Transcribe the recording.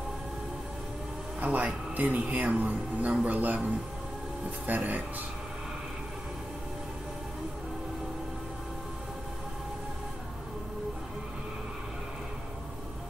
I like Denny Hamlin, number 11, with FedEx.